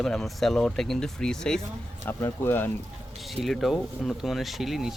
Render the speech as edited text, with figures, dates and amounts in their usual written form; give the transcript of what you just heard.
আমার সালোয়ারটা কিন্তু ফ্রি সাইজ, আপনার শিলিটাও উন্নত মানের শিলি, নিচে।